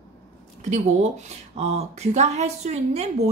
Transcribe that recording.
그리고 귀가할 수 있는